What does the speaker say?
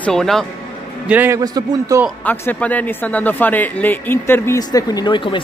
Persona. Direi che a questo punto Axel Paderni sta andando a fare le interviste, quindi noi come